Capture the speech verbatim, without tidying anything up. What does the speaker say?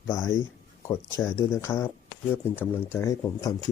ไลค์กดแชร์ด้วยนะครับ เพื่อเป็นกำลังใจให้ผมทำคลิป